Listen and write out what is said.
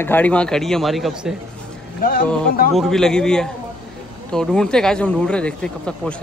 गाड़ी वहाँ खड़ी है हमारी कब से, तो भूख भी लगी हुई है, तो ढूंढते गाइस, हम ढूंढ रहे, देखते हैं कब तक पहुँचते।